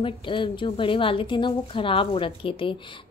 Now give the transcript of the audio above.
But जो बड़े वाले थे ना वो ख़राब हो रखे थे।